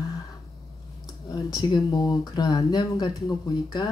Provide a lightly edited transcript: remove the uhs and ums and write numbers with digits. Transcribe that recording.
지금 뭐 그런 안내문 같은 거 보니까.